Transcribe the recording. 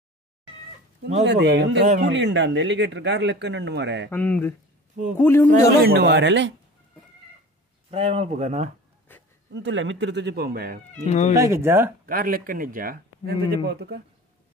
ಕೂಲಿ ಉಂಡ ಅಂದ ಎಲಿಗೇಟರ್ ಗಾರ್ ಲೆಕ್ಕ ಉಂಡು ಮಾರೆ. ಅಂದ್ ಕೂಲಿ ಉಂಡು ಉಂಡು ಮಾರಲೆ. ಫ್ರೈ ಮಲ್ಪುಗನಾ? ಉಂತುಲ್ಲ ಮಿತ್ರ ತುಜಿ ಪೋಂಬೆ. ಹೇಗಿಜ್ಜ? ಗಾರ್ ಲೆಕ್ಕ ನಿಜ ತುಜಿ ಪೋತುಕ.